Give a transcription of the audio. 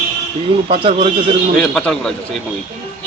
এগুলো পাচার করা হইতেছে এরকম? এই পাচার করা হইতেছে এই।